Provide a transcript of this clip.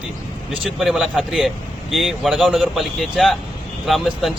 निश्चितपणे मला खात्री आहे की वडगाव नगरपालिकेच्या ग्रामस्थांची.